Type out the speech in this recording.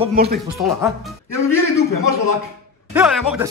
Mogu možda ispod stola, a? Jel mi viri dupe, može ovako? Ja ne mogu da.